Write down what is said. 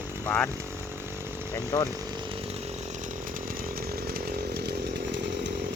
บาน เต็มต้น